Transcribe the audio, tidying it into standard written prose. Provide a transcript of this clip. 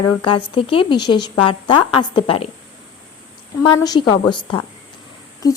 কারোর কাছ থেকে বিশেষ বার্তা আসতে পারে। মানসিক অবস্থা।